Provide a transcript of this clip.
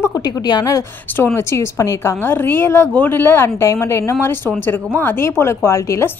குட்டி குட்டியான ஸ்டோன் வச்சு யூஸ் பண்ணியிருக்காங்க. ரியலாக கோல்டில் அண்ட் டைமண்டில் என்ன மாதிரி ஸ்டோன்ஸ் இருக்குமோ அதே போல் குவாலிட்டியில்.